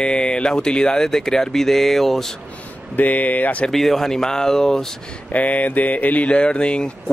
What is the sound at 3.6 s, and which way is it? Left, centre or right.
Speech, centre.